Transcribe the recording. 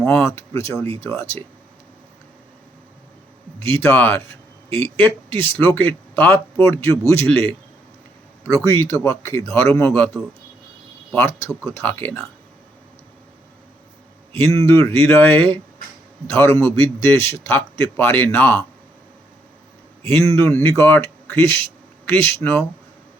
মত প্রচলিত আছে। গীতার এই একটি শ্লোকের তাৎপর্য বুঝলে প্রকৃতপক্ষে ধর্মগত পার্থক্য থাকে না। হিন্দুর হৃদয়ে ধর্মবিদ্বেষ থাকতে পারে না। হিন্দুর নিকট কৃষ্ণ।